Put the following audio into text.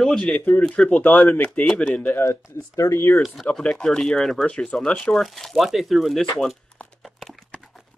Trilogy, they threw the Triple Diamond McDavid in. It's 30 years, Upper Deck 30-year anniversary. So I'm not sure what they threw in this one.